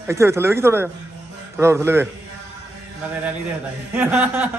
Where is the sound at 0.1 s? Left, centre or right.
Centre.